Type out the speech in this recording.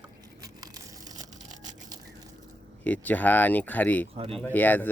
हे चहा आणि खारी हे आज.